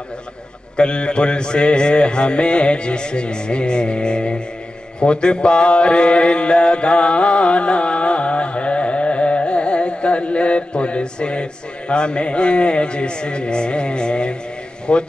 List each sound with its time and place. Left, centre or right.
0.7 s mantra: left